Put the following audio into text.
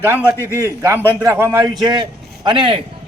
ગામ વતીથી ગામ બંધ રાખવામાં આવ્યું છે અને.